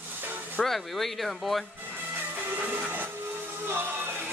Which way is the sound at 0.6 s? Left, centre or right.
Centre.